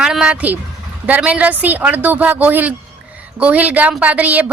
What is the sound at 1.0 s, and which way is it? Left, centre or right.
A woman's voice, right.